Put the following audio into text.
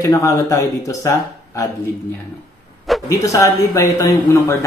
Na kagad tayo dito sa adlib niya. No? Dito sa adlib ay ito yung unang chord.